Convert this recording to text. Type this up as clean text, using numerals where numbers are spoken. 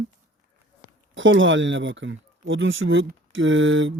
Kol haline bakın. Odunsu bu.